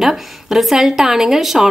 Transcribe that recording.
Result ആണെങ്കിൽ short.